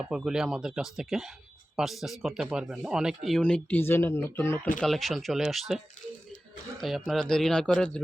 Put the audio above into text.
কাপড়গুলি আমাদের কাছ থেকে পারচেস করতে পারবেন। অনেক ইউনিক ডিজাইনের নতুন নতুন কালেকশন চলে আসছে, তাই আপনারা দেরি না করে।